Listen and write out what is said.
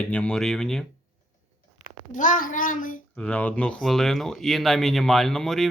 Середньому рівні 2 грами. За одну хвилину і на мінімальному рівні.